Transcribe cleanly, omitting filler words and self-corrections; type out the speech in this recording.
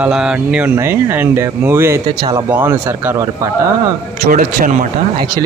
అలా అన్నీ ఉన్నాయి. అండ్ మూవీ అయితే చాలా బాగుంది, సర్కార్ వారి పాట చూడొచ్చు అనమాట. యాక్చువల్లీ.